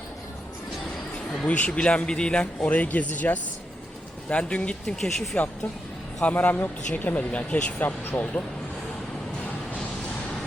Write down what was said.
Bu işi bilen biriyle orayı gezeceğiz. Ben dün gittim, keşif yaptım. Kameram yoktu, çekemedim yani, keşif yapmış oldum.